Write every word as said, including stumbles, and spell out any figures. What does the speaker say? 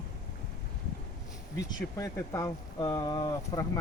Відчепити там е, фрагмент.